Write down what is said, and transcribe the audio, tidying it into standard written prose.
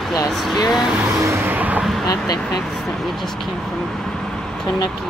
Last year, but they fixed it. We just came from Kanucky